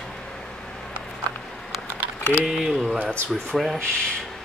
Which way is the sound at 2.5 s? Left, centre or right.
Centre.